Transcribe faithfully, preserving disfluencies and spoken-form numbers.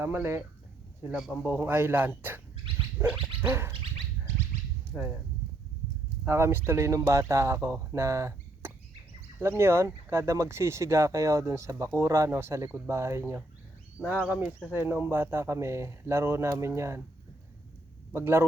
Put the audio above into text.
Mali, silab ang buong island. Ayan. Nakakamiss tuloy nung bata ako na alam niyo yun, kada magsisiga kayo dun sa bakuran o sa likod bahay niyo. Nakakamiss kasi noong bata kami, laro namin yan. Maglaro.